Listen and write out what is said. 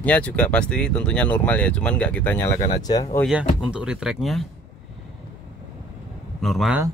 Nya juga pasti tentunya normal ya, cuman nggak kita nyalakan aja. Oh ya, untuk retract-nya normal.